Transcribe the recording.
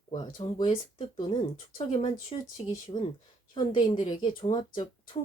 정보의 습득 또는 축적에만 치우치기 쉬운 현대인들에게 종합적